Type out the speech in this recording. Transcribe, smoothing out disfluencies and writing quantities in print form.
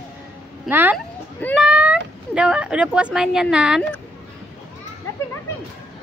Nan, Nan, udah puas mainnya, Nan? Napin, napin.